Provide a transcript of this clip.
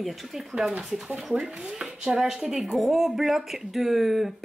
Il y a toutes les couleurs, donc c'est trop cool. J'avais acheté des gros blocs de